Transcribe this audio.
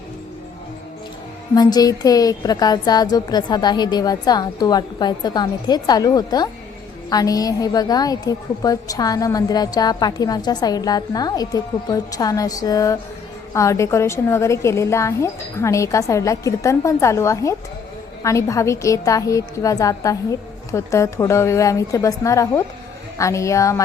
म्हणजे इथे एक प्रकारचा जो प्रसाद आहे देवाचा, तो वाटपायचं काम इथे चालू होतं. आणि हे बघा, इथे खूपच छान मंदिराच्या पाठीमागच्या साईडला ना इथे खूपच छान असं डेकोरेशन वगैरे केलेलं आहे आणि एका साईडला कीर्तन पण चालू आहेत आणि भाविक येत आहेत किंवा जात आहेत. तर थोडं वेळ आम्ही इथे बसणार आहोत आणि.